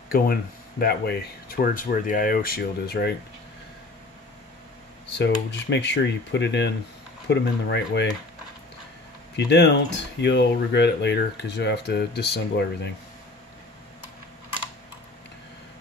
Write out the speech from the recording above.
Going that way towards where the IO shield is, right? So just make sure you put them in the right way. If you don't, you'll regret it later because you'll have to disassemble everything.